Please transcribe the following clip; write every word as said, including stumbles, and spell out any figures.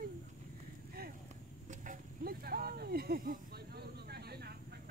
លិចហើយ។